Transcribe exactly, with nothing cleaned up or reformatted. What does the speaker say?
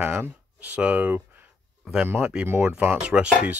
So there might be more advanced recipes.